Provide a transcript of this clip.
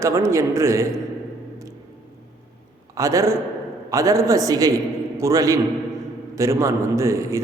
கவன் என்று அதர்வ சிகை குரலின் பெருமான் வந்து.